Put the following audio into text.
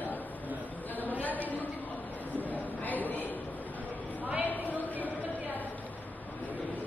1136. 1136.